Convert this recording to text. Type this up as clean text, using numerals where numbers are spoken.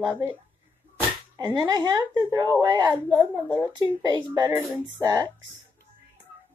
Love it. And then I have to throw away. I love my little Too Faced Better Than Sex.